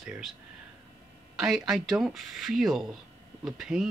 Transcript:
I don't feel the pain.